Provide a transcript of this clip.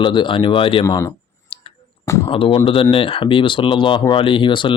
അനിവാര്യമാണ്. അതുകൊണ്ട് തന്നെ ഹബീബ് സല്ലല്ലാഹു അലൈഹി വസല്ലം.